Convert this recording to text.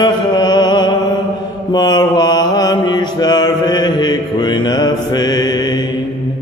Mar mhaithimís dár bhfiachaine féin.